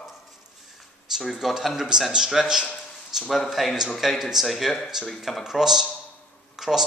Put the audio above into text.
So we've got 100% stretch. So where the pain is located, say here, so we can come across, cross.